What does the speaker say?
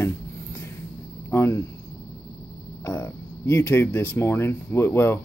On YouTube this morning, well,